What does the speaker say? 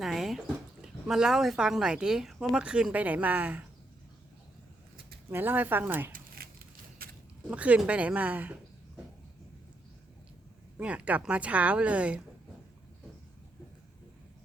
ไหน มาเล่าให้ฟังหน่อยดิว่าเมื่อคืนไปไหนมา ไหนเล่าให้ฟังหน่อย เมื่อคืนไปไหนมา เนี่ยกลับมาเช้าเลย